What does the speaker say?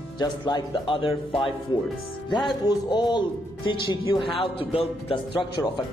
Just like the other 5 words. That was all teaching you how to build the structure of a